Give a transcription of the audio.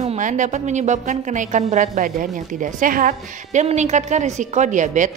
Minuman dapat menyebabkan kenaikan berat badan yang tidak sehat dan meningkatkan risiko diabetes.